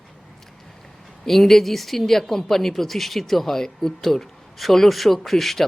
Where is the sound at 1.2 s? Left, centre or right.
Centre.